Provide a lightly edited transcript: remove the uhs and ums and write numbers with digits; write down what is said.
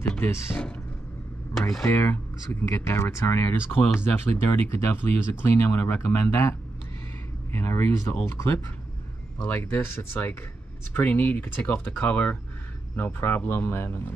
Did this right there so we can get that return air. This coil is definitely dirty, could definitely use a cleaning. I'm gonna recommend that. And I reused the old clip, but like this, it's pretty neat. You could take off the cover, no problem. And